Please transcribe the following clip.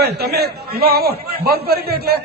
તમે લો આવો, બંધ કરી દો એટલે.